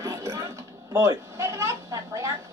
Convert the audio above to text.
Moi! Terve, pojat.